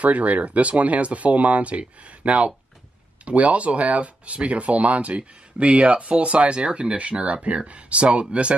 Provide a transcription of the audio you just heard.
Refrigerator. This one has the full Monty. Now, we also have, speaking of full Monty, the full-size air conditioner up here. So this has